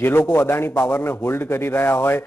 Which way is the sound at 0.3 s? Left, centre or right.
Left.